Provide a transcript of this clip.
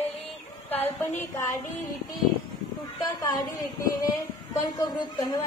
કાલ્પનિક આડી લીટી, તૂટક આડી લીટીને કલ્પવૃત્ત કહેવાય.